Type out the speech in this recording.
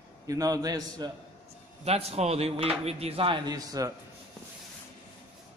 You know this. That's how we design this.